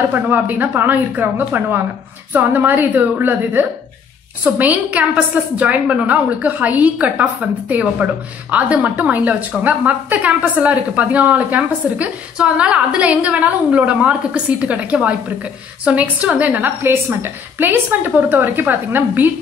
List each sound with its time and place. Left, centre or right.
0.1 s a woman's voice: right